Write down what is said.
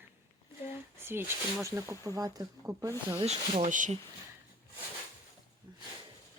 Да. Свічки можна купувати. Купив, залиш гроші.